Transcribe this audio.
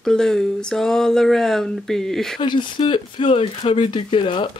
Glows all around me. I just didn't feel like having to get up.